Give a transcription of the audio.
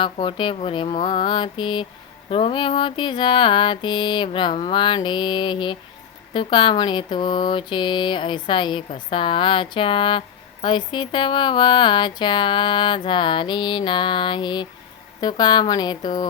कोठे पुरे मती, रोमे होती जाती ब्रह्मांडे. तुका म्हणे तोचे ऐसा एक साचा, ऐसी तव वाचा झाली नाही. तुका म्हणे तो.